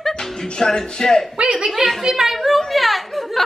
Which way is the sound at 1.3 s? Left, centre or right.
Right.